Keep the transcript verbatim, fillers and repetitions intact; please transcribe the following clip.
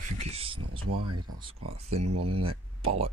I think it's not as wide. That's quite a thin one, isn't it? Bollock.